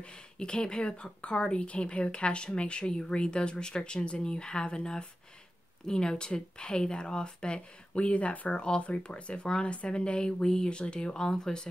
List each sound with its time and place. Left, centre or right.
0.0 s a woman's voice: left